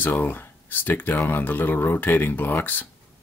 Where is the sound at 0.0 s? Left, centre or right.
Left.